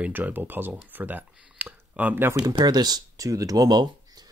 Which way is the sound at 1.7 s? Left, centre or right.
Right.